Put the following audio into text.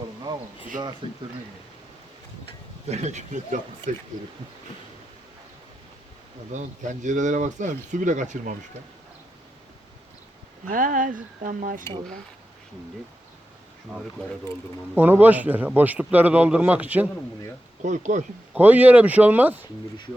Ne yapalım? Gıda sektörüne girelim. Teneke cam sektörü. Adam tencerelere baksana, bir su bile kaçırmamış be. Ha cidden maşallah. Şimdi şunları doldurmamız Onu boş ver. Boşlukları doldurmak için. Bunu ya. Koy koy. Koy yere, bir şey olmaz. Şimdi bir şey.